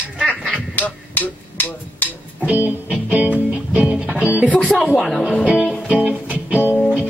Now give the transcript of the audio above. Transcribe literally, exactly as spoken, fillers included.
Il faut que ça envoie là.